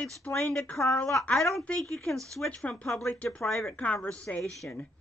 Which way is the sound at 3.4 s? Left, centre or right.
Left.